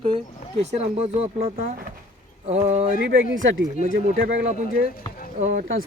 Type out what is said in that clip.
केशर आंबा जो आपला आता रिबॅगिंगसाठी, म्हणजे मोठ्या बॅगला आपण जे.